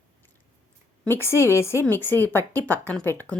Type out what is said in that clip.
Mixie వేసి mixie పట్టి పక్కన పెట్టుకుందాం.